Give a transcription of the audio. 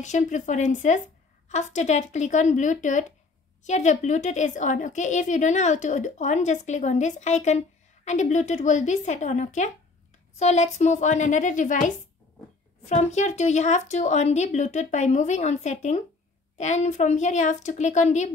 Connection preferences. After that, click on Bluetooth. Here the Bluetooth is on. Okay, if you don't know how to on, just click on this icon and the Bluetooth will be set on. Okay, so let's move on another device. From here too, you have to on the Bluetooth by moving on setting. Then from here you have to click on the